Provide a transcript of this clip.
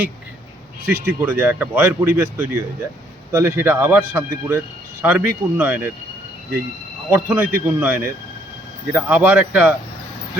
সৃষ্টি করে যায়, একটা ভয়ের পরিবেশ তৈরি হয়ে যায়, তাহলে সেটা আবার শান্তিপুরের সার্বিক উন্নয়নের, যেই অর্থনৈতিক উন্নয়নের যেটা আবার একটা।